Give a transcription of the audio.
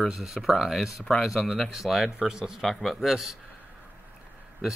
There's a surprise. Surprise on the next slide. First, let's talk about this. This